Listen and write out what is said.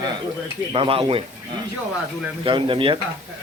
ဘမ်ဘာအဝင် ဒီလျှော့ပါဆိုလည်း ကျွန်တော်နမြက်။